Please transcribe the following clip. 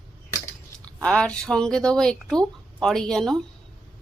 আর সঙ্গে দেবো একটু অরিগ্যানো।